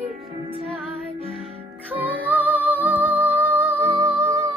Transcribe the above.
Eventide. Come.